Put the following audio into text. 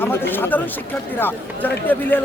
আমাদের সাধারণ শিক্ষার্থীরা যারা টেবিলে।